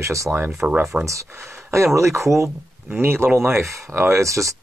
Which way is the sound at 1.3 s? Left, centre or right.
Right.